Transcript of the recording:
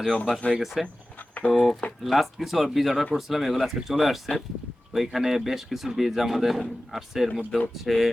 অভ্যাস হয়ে গেছে। তো লাস্ট কিছু বীজ অর্ডার করছিলাম, এগুলো আজকে চলে আসছে। তো এখানে বেশ কিছু বীজ আমাদের আসছে, এর মধ্যে হচ্ছে।